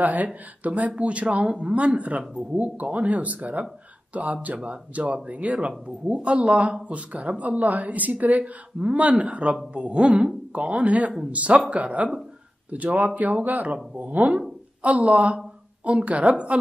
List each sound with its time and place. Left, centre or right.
0.0 s a woman's voice: right